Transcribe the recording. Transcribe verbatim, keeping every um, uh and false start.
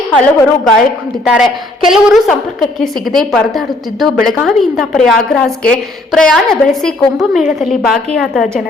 ಹಲವರು ಗಾಯಗೊಂಡಿದ್ದಾರೆ. ಕೆಲವರು ಸಂಪರ್ಕಕ್ಕೆ ಸಿಗದೆ ಪರದಾಡುತ್ತಿದ್ದು, ಬೆಳಗಾವಿಯಿಂದ ಪ್ರಯಾಗ್ರಾಜ್ಗೆ ಪ್ರಯಾಣ ಬೆಳೆಸಿ ಕುಂಭಮೇಳದಲ್ಲಿ ಭಾಗಿಯಾದ ಜನ.